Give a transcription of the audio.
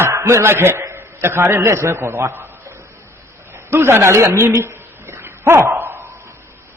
မင်းလိုက်ခဲ့။ တခါတည်း လက်ဆွဲခေါ်သွား။ သူ့ဇာတာလေးက မြင်ပြီ။ ဟော။